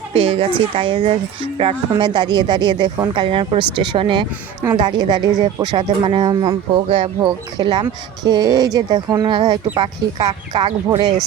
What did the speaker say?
পেয়ে গেছি। তাই যে প্ল্যাটফর্মে দাঁড়িয়ে দাঁড়িয়ে দেখুন কালীনারায়ণপুর স্টেশনে দাঁড়িয়ে দাঁড়িয়ে যে প্রসাদ মানে ভোগ ভোগ খেলাম। খেয়ে এই যে দেখুন একটু পাখি কাক কাক ভরে।